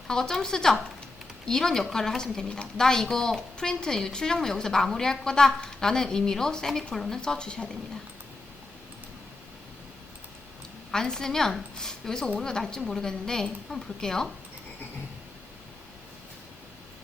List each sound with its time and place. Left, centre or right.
0.1 s a woman's voice: centre
7.2 s a woman's voice: centre
10.9 s a woman's voice: centre